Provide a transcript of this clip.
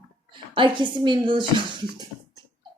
Ay kesin benim danışanım.